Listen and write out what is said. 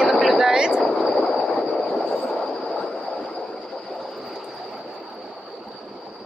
Наблюдает.